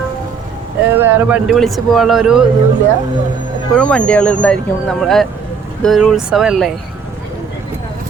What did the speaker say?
വേറെ വണ്ടി വിളിച്ച് പോകാനുള്ള ഒരു ഇതുമില്ല. എപ്പോഴും വണ്ടികളുണ്ടായിരിക്കും. നമ്മളെ ഇതൊരു ഉത്സവമല്ലേ.